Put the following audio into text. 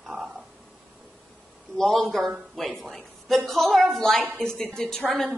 longer wavelength. The color of light is determined